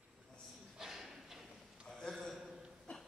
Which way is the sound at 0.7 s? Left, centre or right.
Centre.